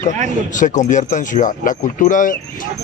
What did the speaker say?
Se convierta en ciudad. La cultura